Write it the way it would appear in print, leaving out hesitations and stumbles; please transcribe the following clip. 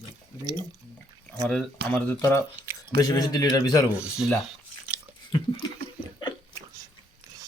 আমার যে তোরা বেশি বেশি দিলে এটা বিচার হবো। বিসমিল্লাহ।